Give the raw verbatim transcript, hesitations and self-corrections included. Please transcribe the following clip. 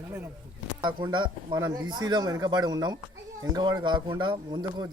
కాకుండా మనం బీసీలో వెనుకబడి ఉన్నాం. వెనుకబడి కాకుండా ముందుకు.